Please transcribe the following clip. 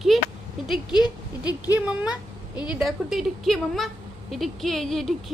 কে এটা? কে এটা? কে মাম্মা? এই যে দেখো তো, এটা কে মাম্মা? এটা কে? এই যে এটা কে?